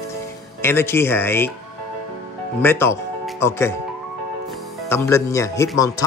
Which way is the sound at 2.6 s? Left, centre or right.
Centre.